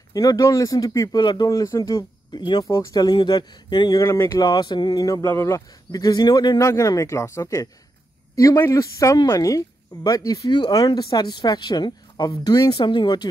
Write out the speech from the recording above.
Don't listen to people or don't listen to folks telling you that you're going to make loss and blah, blah, blah. Because you know what, you're not going to make loss, okay? You might lose some money, but if you earn the satisfaction of doing something what you